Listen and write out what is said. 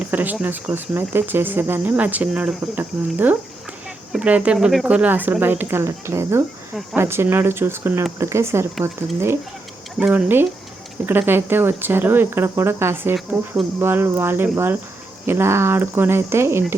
Freshness కోసం అయితే చేసేదాన్ని మా చిన్నోడు పుట్టక ముందు. ఇప్పుడైతే బిల్కుల్ అసలు బయటకు వెళ్ళట్లేదు, మా చిన్నోడు చూసుకున్నప్పటికే సరిపోతుంది. ఇదిగోండి ఇక్కడికైతే వచ్చారు. ఇక్కడ కూడా కాసేపు ఫుట్బాల్, వాలీబాల్ ఇలా ఆడుకొని అయితే ఇంటికి.